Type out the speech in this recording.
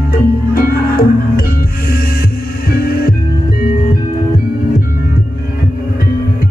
(no speech)